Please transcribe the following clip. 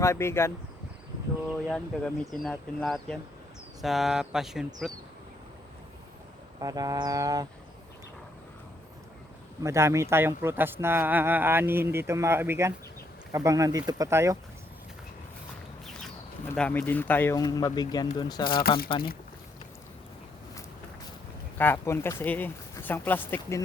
Kaibigan. So yan, gagamitin natin lahat yan sa passion fruit para madami tayong prutas na aanihin dito, mga kaibigan. Habang nandito pa tayo, madami din tayong mabigyan dun sa company. Kahapon kasi isang plastic din.